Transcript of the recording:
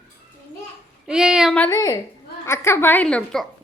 ಏ ಮದೇ ಅಕ್ಕ ಬಾಯಿಲ್ಲಂತು.